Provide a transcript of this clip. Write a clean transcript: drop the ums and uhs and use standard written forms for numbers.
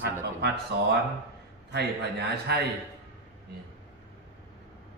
พัฒน์ประภัสสรไทยพญาชัย นี่